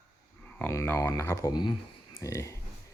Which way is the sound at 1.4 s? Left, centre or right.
Left.